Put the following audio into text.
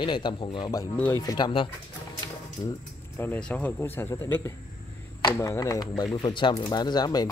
Này tầm khoảng 70% thôi. Ừ. Con này 6 hơi cũng sản xuất tại Đức này. Nhưng mà cái này khoảng 70% bán giá mềm.